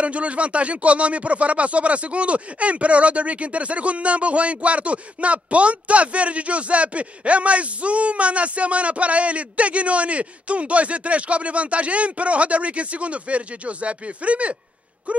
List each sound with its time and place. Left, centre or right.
0.0 s speech: right